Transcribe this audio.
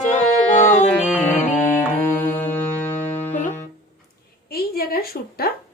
যৌবনেরই দূত। হলো। এই জায়গার সুরটা।